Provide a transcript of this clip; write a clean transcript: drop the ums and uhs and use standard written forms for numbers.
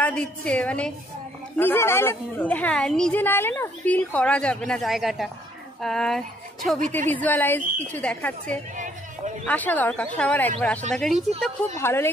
দিচ্ছে, মানে নিজে না এলে, হ্যাঁ নিজে না এলে না ফিল করা যাবে না জায়গাটা। ছবিতে ভিজুয়ালাইজ কিছু দেখাচ্ছে, আসা দরকার সবার, একবার আসা দরকার। রিচির তো খুব ভালো লেগে।